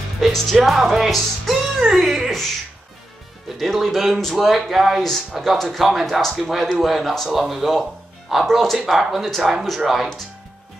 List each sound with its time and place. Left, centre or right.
0.2 s music: centre
3.5 s music: centre